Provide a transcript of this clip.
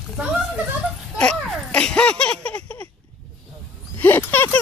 No, because of the store.